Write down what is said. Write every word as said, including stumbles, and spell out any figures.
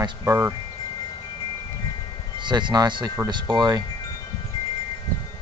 Nice burr. Sits nicely for display.